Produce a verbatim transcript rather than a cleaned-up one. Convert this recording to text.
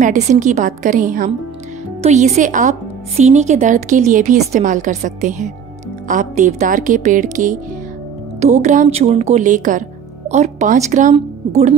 Medicine की बात करें हम तो इसे आप सीने के दर्द के लिए भी इस्तेमाल कर सकते हैं। आप देवदार के पेड़ के दो ग्राम चूर्ण को लेकर और पाँच ग्राम गुड़।